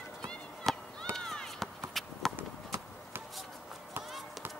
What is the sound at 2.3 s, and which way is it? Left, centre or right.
Run, right.